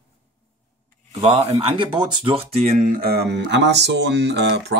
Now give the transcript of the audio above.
War im Angebot durch den Amazon.